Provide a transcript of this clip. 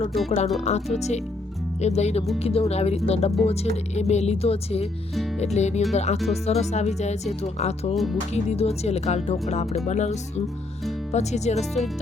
ઢોકળાનો આથો છે એ દઈને મૂકી દઉં ને આવી રીતના ડબ્બો છે ને એ મેં લીધો છે, એટલે એની અંદર આથો સરસ આવી જાય છે. તો આથો મૂકી દીધો છે, એટલે કાલ ઢોકળા આપણે બનાવશું. પછી જે રસોઈ.